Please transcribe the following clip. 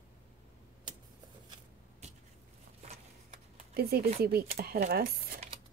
Busy, busy week ahead of us.